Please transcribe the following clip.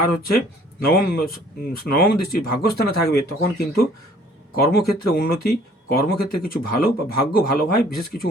হচ্ছে নবম দৃষ্টি ভাগ্যস্থানে থাকবে, তখন কিন্তু কর্মক্ষেত্রে উন্নতি, কর্মক্ষেত্রে কিছু ভালো বা ভাগ্য ভালো হয়, বিশেষ কিছু।